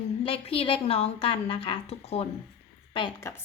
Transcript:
เลขพี่เลขน้องกันนะคะ ทุกคน 8 กับ